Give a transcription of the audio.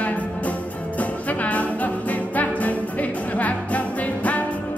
Somehow lost his bat and people who have got his hand.